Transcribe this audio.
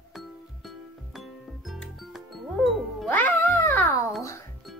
Ooh, wow!